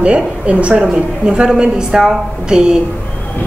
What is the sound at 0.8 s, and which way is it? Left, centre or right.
A woman's voice, centre.